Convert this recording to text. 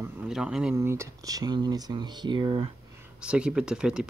You don't really need to change anything here. So keep it to 50%.